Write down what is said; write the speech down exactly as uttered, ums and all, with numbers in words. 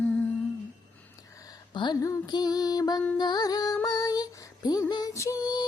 పలుకే బంగారమాయే పిలచి.